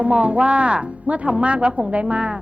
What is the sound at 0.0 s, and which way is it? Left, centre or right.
A woman's voice, right.